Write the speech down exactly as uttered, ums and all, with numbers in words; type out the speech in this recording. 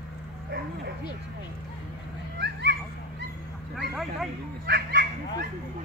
Dai, dai, dai!